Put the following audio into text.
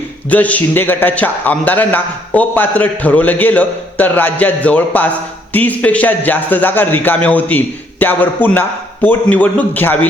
जर शिंदे गटाच्या आमदारांना अपात्र ठरवलं गेलं तर राज्यात जवळपास 30 पेक्षा जास्त जागा रिकाम्या होतील, त्यावर पुन्हा पोटनिवडणूक घ्यावी.